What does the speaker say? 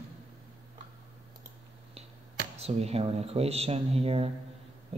So we have an equation here.